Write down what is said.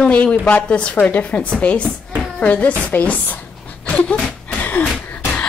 We bought this for a different space, for this space.